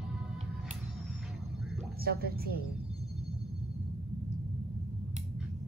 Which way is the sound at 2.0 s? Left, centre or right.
Right.